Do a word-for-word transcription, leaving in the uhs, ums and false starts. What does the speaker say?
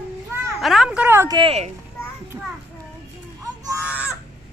आराम करो के।